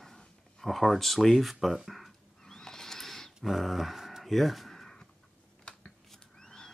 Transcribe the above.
A hard sleeve, but yeah.